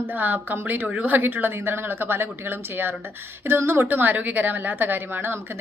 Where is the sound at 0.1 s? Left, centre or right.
Right.